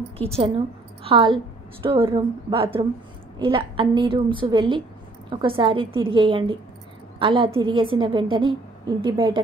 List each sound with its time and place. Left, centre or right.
0.2 s a woman's voice: right